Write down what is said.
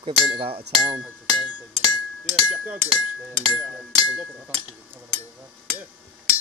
Equivalent of out of town. Yeah, Jacquard grips. Yeah, I love that. Yeah.